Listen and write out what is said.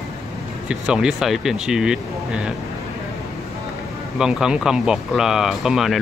12 นิสัยเปลี่ยนชีวิตนะฮะ บางครั้งคำบอกลาก็มาใน